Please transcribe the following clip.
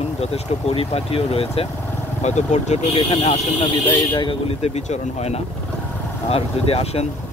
যথেষ্ট পরিপাটিও রয়েছে। হয়তো পর্যটক এখানে আসেন না বিধায় এই জায়গাগুলিতে বিচরণ হয় না, আর যদি আসেন।